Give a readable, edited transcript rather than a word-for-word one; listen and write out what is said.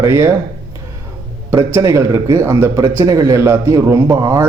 நிறைய பிரச்சனைகள் இருக்குது. அந்த பிரச்சனைகள் எல்லாத்தையும் ரொம்ப